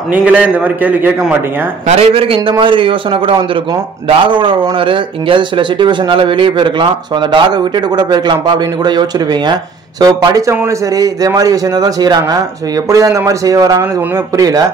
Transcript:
நீங்களே இந்த மாதிரி கேள்வி கேட்க மாட்டீங்க. நிறைய பேருக்கு இந்த மாதிரி யோசனை கூட வந்திருக்கும். டாகோட ஓனர் எங்கேயாவது சில சுச்சுவேஷனால வெளியே போயிருக்கலாம், ஸோ அந்த டாகை விட்டுட்டு கூட போயிருக்கலாம்ப்பா அப்படின்னு கூட யோசிச்சிருப்பீங்க. ஸோ படித்தவங்களும் சரி இதே மாதிரி விஷயம் தான் செய்கிறாங்க. ஸோ எப்படி தான் இந்த மாதிரி செய்ய வராங்கன்னு ஒன்றுமே புரியல.